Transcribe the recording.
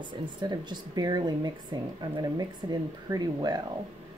Instead of just barely mixing, I'm going to mix it in pretty well.